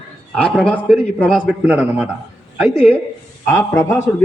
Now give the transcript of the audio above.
ఆ ప్రభాస్ పేరు ఈ ప్రభాస్ పెట్టుకున్నాడు అన్నమాట. అయితే ఆ ప్రభాసుడు.